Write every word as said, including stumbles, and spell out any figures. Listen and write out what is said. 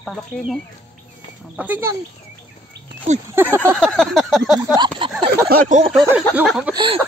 Laki, no? Laki niyan. Uy! Ano ba?